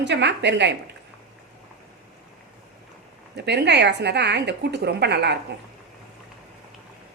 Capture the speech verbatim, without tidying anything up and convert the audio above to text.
கொஞ்சமாக பெருங்காயம் போட்டுக்கலாம். இந்த பெருங்காய வாசனை தான் இந்த கூட்டுக்கு ரொம்ப நல்லாயிருக்கும்.